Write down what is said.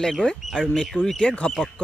গৈ আৰু মেকুৰীটোৱে ঘপককৈ।